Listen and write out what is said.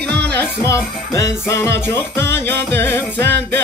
Esmam. Ben sana çoktan yandım, sen de.